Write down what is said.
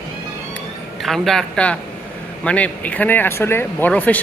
ঠান্ডা একটা, মানে এখানে আসলে বরফের।